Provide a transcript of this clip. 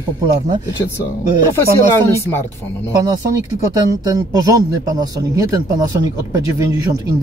Popularne. Wiecie co? Profesjonalny smartfon. No. Panasonic, tylko ten porządny Panasonic, nie ten Panasonic od P90 in.